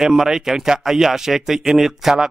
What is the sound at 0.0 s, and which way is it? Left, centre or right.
Speech, centre.